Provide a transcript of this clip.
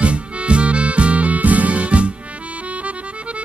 (no speech)